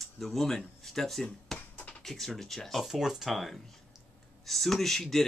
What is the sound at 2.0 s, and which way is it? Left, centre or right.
Speech, centre.